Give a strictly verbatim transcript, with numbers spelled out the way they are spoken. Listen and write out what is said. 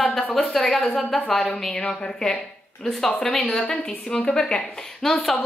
Da questo regalo sa da fare o meno, perché lo sto fremendo da tantissimo, anche perché non so.